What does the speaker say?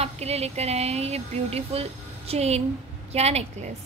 आपके लिए लेकर आए हैं ये ब्यूटीफुल चेन या नेकलेस।